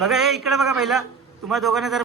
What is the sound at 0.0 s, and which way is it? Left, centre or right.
Speech, centre.